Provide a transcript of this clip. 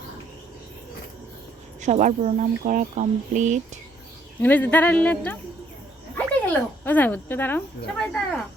সবার প্রণাম করা কমপ্লিট। দাঁড়ালে একটা। গেল। ও যাই, একটু দাঁড়াও। সবাই দাঁড়াও।